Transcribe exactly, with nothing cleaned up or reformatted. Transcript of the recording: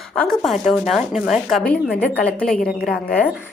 அங்கே பார்த்தோன்னா நம்ம கபிலன் வந்து களத்தில் இறங்குறாங்க.